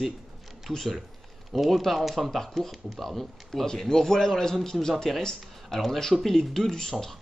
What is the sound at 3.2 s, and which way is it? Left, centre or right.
A man's voice, centre.